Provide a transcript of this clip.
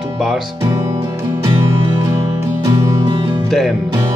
2 bars, then.